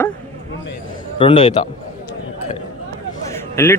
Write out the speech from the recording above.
రెండో ఈత. ఓకే. ఎన్ని?